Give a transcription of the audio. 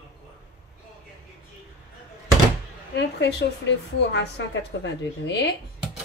On préchauffe le four à 180 degrés.